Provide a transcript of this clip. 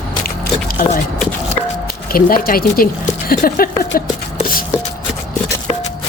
อร่อย เค็มได้ใจจริงๆ